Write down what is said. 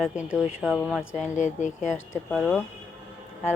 কিন্তু ওই সব আমার চ্যানেলে দেখে আসতে পারো। আর।